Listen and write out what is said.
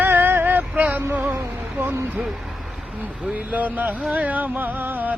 প্রাণ বন্ধু ভুইল না আমার।